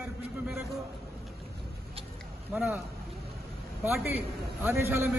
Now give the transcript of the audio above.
పిలుపు మేరకు మన పార్టీ ఆదేశాల.